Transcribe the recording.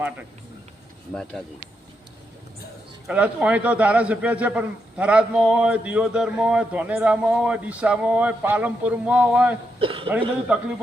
માટે. માતાજી. કદાચ અહીં તો ધારાસભ્ય છે, પણ થરાદમાં હોય, દિયોદરમાં હોય, ધોનેરામાં હોય, ડીસામાં હોય, પાલનપુરમાં હોય, ઘણી બધી તકલીફો.